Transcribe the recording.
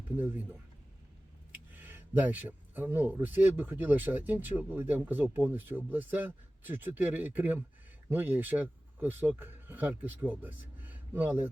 Зупинив війну. Далі. Ну, Росія би хотіла ще іншу, я вам казав, повністю областя, чи чотири і Крим, ну і ще кусок Харківської області. Ну, але